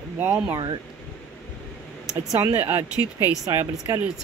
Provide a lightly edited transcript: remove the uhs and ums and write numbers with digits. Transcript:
Walmart. It's on the toothpaste aisle, but it's got its